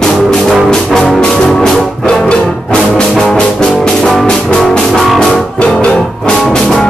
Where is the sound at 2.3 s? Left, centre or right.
Centre.